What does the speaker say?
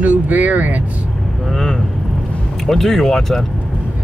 New variants. What do you want then?